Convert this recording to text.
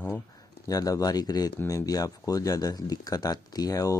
हो, ज़्यादा बारीक रेत में भी आपको ज़्यादा दिक्कत आती है। और।